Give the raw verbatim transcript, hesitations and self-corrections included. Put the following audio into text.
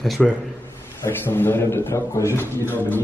I swear. Ik stond daar op de trap, ik was juist hier naar beneden.